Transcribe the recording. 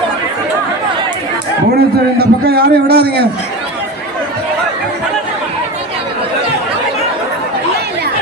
புவனேஸ்வர், இந்த பக்கம் யாரையும் விடாதீங்க.